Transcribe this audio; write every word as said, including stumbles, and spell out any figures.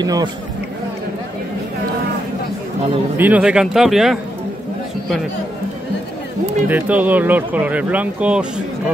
Vinos, vinos de Cantabria, super, de todos los colores, blancos,